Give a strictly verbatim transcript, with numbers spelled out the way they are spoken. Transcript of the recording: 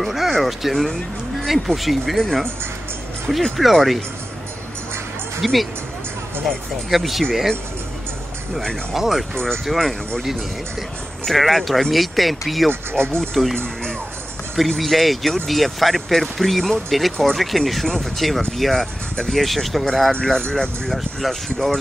Esplorare, ostia, non è impossibile, no? Cosa esplori? Dimmi, capisci bene? Ma no, esplorazione non vuol dire niente. Tra l'altro ai miei tempi io ho avuto il privilegio di fare per primo delle cose che nessuno faceva, via la via del sesto grado, la, la, la, la sud-ovest.